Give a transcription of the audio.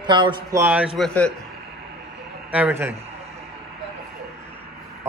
Power supplies with it, everything.